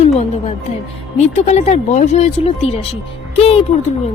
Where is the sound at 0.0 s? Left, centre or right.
Left.